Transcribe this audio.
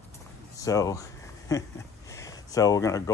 So we're gonna go.